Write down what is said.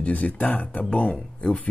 Dizer, tá bom, eu fiz.